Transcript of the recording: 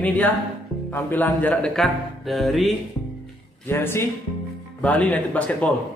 Ini dia tampilan jarak dekat dari jersey Bali United Basketball.